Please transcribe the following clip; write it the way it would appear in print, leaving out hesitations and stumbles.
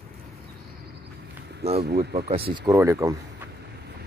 Надо будет покосить кроликом.